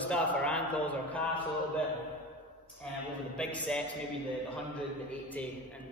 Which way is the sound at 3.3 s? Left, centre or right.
Centre.